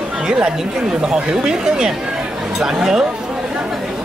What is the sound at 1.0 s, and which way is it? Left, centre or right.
Speech, centre.